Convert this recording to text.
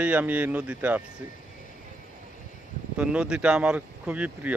আমি এই নদীতে আসছি। তো নদীটা আমার খুবই প্রিয়।